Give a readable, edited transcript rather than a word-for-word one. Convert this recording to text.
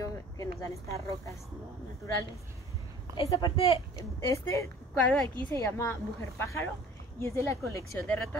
Que nos dan estas rocas, ¿no?, naturales. Esta parte, este cuadro de aquí se llama Mujer Pájaro y es de la colección de retratos.